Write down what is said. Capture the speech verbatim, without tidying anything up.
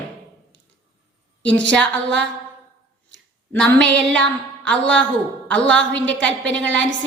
ഇൻഷാ അള്ളാഹ് നമ്മയെല്ലാം അള്ളാഹു അള്ളാഹുവിന്റെ കൽപ്പനകൾ അനുസരിച്ച്.